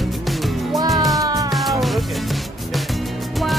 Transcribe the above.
Wow. Wow.